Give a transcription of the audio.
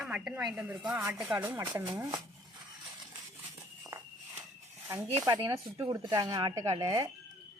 Mutton வாங்கிட்டு வந்திருக்கோம். ஆட்டுக்காலும் மட்டனும். அங்கேயே பார்த்தீங்கன்னா சுட்டு கொடுத்துட்டாங்க ஆட்டுக்கால்.